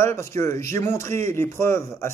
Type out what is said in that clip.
Parce que j'ai montré les preuves à